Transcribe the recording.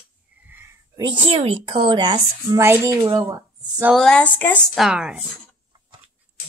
Riki Ricotta's Mighty Robot. So let's get started.